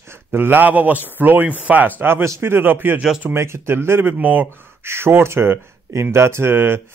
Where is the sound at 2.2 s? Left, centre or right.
Right.